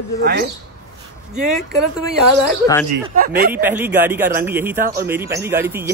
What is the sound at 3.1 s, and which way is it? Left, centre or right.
Speech, right.